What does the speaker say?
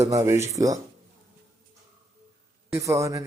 അപേക്ഷിക്കുക. ഭവന.